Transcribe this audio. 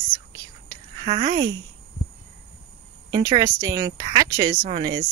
So cute. Hi. Interesting patches on his